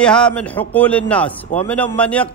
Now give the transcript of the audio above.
من حقول الناس، ومنهم من.